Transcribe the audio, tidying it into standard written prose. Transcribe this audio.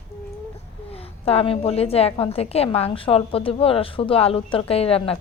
তো আমি বলি যে এখন থেকে মাংস অল্প দিব, শুধু আলুর তরকারি রান্না।